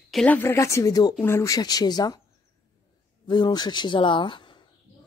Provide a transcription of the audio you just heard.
Che là, ragazzi, vedo una luce accesa. Vedo una luce accesa là.